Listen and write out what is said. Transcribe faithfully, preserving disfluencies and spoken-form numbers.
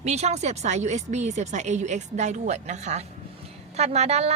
มีช่องเสียบสาย USB เสียบสาย AUX ได้ด้วยนะคะ ถัดมาด้านล่าง